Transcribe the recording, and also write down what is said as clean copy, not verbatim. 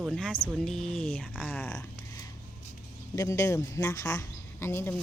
050D เดิมๆนะคะ อันนี้เดิม